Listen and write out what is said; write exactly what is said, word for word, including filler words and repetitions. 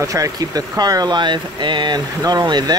I'll try to keep the car alive, and not only that.